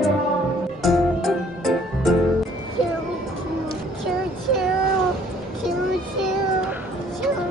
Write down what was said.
Choo, choo, choo, choo, choo, choo.